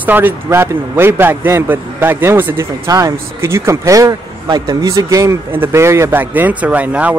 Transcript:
Started rapping way back then, but back then was a different times. Could you compare like the music game in the Bay Area back then to right now?